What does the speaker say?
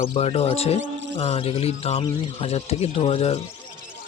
বার্ডও আছে, যেগুলির দাম 1000 থেকে 2000।